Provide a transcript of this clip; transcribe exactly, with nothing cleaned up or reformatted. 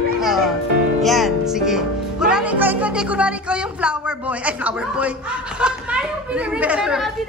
Oh, yan, sige. Kunwari ikaw, ikaw, hindi, kunwari ikaw yung flower boy. Ay, flower boy. Ring bearer.